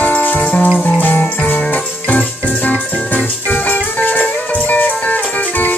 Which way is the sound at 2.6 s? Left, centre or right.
Left.